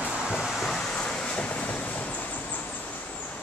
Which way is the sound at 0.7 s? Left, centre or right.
Centre.